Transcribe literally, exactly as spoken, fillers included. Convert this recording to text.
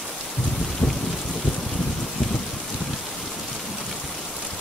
(no speech)